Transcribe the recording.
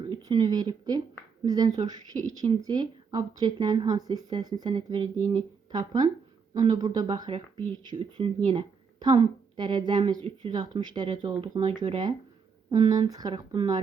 Üçünü veribdir. Bizdən soruşur ki, ikinci abituriyentlərin hansı hissəsinin sənəd verildiyini tapın. Onda burada baxırıq 1, 2, 3-ün yenə tam dərəcəmiz 360 dərəcə olduğuna görə ondan çıxırıq bunları.